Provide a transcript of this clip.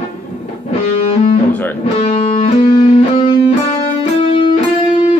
Oh, sorry.